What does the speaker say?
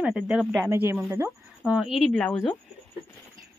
పెద్దగా డ్యామేజ్ ఏమి ఉండదు. ఇది బ్లౌజు.